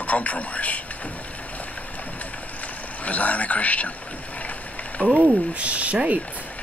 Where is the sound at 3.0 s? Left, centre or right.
Left.